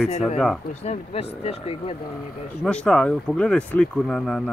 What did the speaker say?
Da. Kužiš, ne, baš se teško i gledao njega još. Znaš šta, pogledaj sliku na.